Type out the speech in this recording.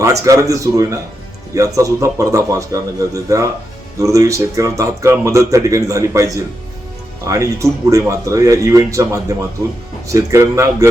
राजकारण जे सुरू आहे ना, याचा सुद्धा पर्दाफाश करणं गरजेचं आहे. त्या दुर्दैवी शेतकऱ्यांना तात्काळ मदत त्या ठिकाणी झाली पाहिजे आणि इथून पुढे मात्र या इव्हेंटच्या माध्यमातून शेतकऱ्यांना.